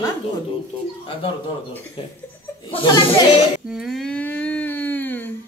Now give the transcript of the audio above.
ধরো ধরো ধরো।